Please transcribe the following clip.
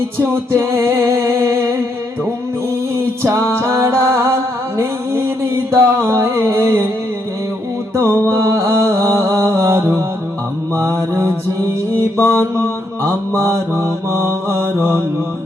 কিছুতে, তুমি ছাড়া নেই হৃদয়ে কেউ তোমার। আমার জীবন আমার মরণ।